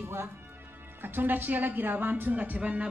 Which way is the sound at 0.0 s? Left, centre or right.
Right.